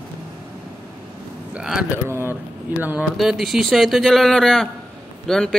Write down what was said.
Gak ada lor, hilang lor. Tuh sisa itu aja lah lor ya. Dan.